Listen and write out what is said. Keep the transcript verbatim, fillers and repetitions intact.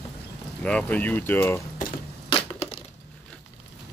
Now I'm gonna use the.